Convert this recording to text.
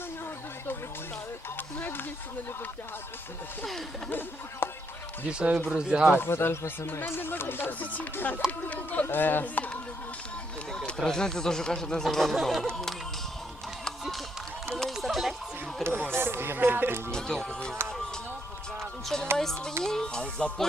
На нього дуже добре читали. Ну, як дівчина любить вдягатися. Дівчина любить роздягатися. Альфа самець. Мене не може далі чекати. Тразинити до жука, що не забрав додому. Думаєш, забереться? Не теребонь. На тілку боюсь. Він що, немає своєї?